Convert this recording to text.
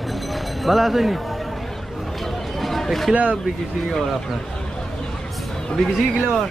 ভালা আছইন নি? কিলা বিক্রি সিক্রি অর আপনার? বিক্রি সিক্রি কিলা অর?